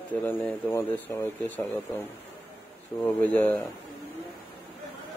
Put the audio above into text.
চ্যানেলে তোমাদের সবাইকে স্বাগতম। শুভ বিজয়া।